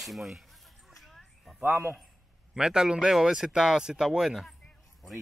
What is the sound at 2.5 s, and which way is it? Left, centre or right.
Speech, centre.